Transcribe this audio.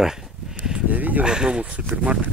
Я видел в одном из супермаркетов.